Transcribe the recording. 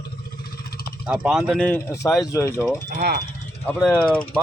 આ પાંદની સાઈઝ જોઈ જો. હા. આપણે.